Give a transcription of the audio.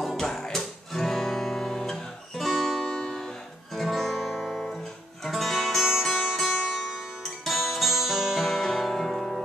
Alright.